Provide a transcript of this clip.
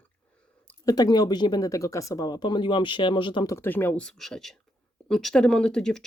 Ale tak miało być, nie będę tego kasowała. Pomyliłam się, może tam to ktoś miał usłyszeć. Cztery monety dziewczyny.